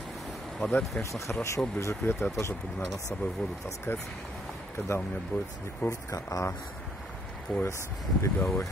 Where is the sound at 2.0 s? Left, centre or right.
Left.